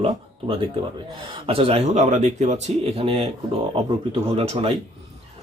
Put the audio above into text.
তোমরা দেখতে পারবে। আচ্ছা, যাই হোক, আমরা দেখতে পাচ্ছি এখানে কোনো অপ্রকৃত ভগ্নাংশ নাই।